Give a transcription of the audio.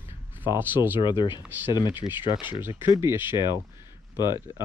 Fossils or other sedimentary structures. It could be a shale, but